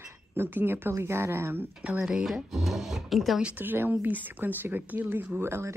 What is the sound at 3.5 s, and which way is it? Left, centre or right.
Speech, right.